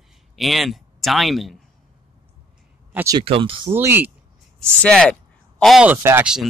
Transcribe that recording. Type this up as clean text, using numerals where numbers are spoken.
and Diamond. That's your complete set. All the factions.